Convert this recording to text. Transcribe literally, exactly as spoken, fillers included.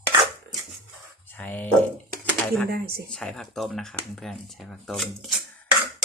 ใช้ใช้ กิน ผัก ได้สิ ใช้ผักต้มนะครับเพื่อนๆใช้ผักต้ม